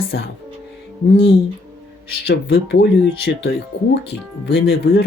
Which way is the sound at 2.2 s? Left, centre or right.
Left.